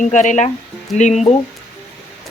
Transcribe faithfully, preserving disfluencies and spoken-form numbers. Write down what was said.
કરેલા લીંબુ.